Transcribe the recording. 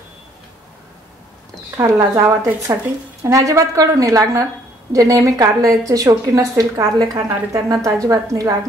खाल्ला जावा त्याच्यासाठी. आणि अजिबात कडू नाही लागणार. जे नेहमी कारल्याचे शौकीन असतील, कारले खाणारे, त्यांना तर अजिबात नाही लागणार.